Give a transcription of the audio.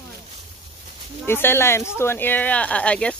It's a limestone area. I guess.